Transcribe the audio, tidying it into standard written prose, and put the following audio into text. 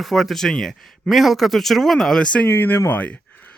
Чи ні. Мигалка то червона, але синьої немає.